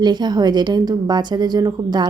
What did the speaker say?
লেখা হয়ে যায়। এটা কিন্তু বাচ্চাদের জন্য খুব দারুণ।